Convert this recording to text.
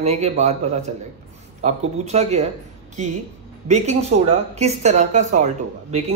के बाद पता चलेगा। आपको पूछा गया कि बेकिंग सोडा किस तरह का सॉल्ट होगा। बेकिंग।